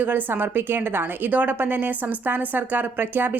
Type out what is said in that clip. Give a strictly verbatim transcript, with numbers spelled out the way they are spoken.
സമർപ്പിക്കേണ്ടതാണ്. ഇതോടൊപ്പം തന്നെ സംസ്ഥാന സർക്കാർ പ്രഖ്യാപിച്ച.